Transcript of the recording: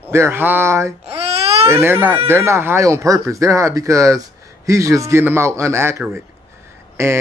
They're high, and they're not high on purpose. They're high because he's just getting them out inaccurate. And